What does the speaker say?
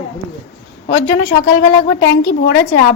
ওর জন্য সকালবেলা একবার ট্যাঙ্কি ভরেছে।